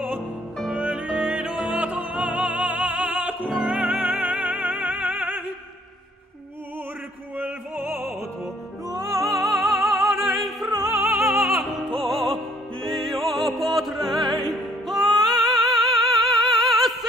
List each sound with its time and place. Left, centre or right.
0.7 s music: centre
7.3 s music: right
8.8 s music: right
9.3 s music: centre